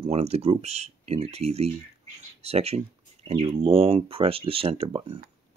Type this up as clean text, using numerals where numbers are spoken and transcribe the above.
One of the groups in the TV section, and you long press the center button.